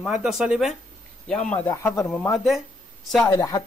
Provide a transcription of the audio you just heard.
مادة صلبه يا اما دا احضر من مادة سائله. حتى.